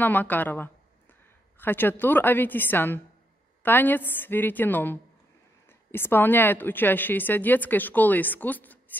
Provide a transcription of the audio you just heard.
Макарова. Хачатур Аветисян. Танец с веретеном. Исполняют учащиеся детской школы искусств.